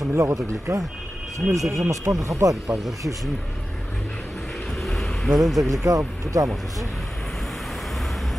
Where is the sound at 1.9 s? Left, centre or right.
Right.